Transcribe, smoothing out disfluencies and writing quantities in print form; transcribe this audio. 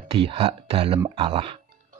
Dadi hak dalem Allah.